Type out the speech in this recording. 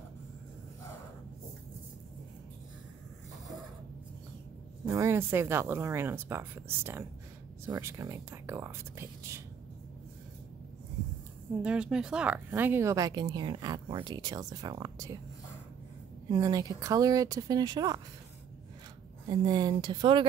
And we're going to save that little random spot for the stem. So we're just going to make that go off the page. And there's my flower. And I can go back in here and add more details if I want to. And then I could color it to finish it off. And then to photograph.